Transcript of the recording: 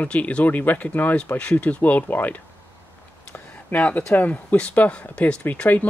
Is already recognized by shooters worldwide. Now, the term Whispa appears to be trademarked.